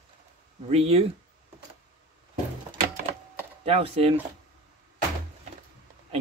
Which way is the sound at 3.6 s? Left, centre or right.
Right.